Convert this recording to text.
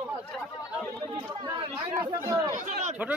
ছোট।